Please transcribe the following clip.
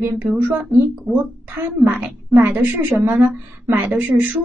比如说他买的是什么呢？买的是书。